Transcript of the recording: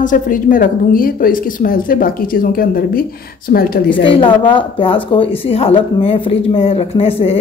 से फ्रिज में रख दूंगी तो इसकी स्मेल से बाकी चीज़ों के अंदर भी स्मेल चली जाएगी। इसके अलावा प्याज को इसी हालत में फ्रिज में रखने से